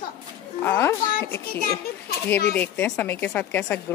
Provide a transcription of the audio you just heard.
और देखिए ये भी देखते हैं समय के साथ कैसा।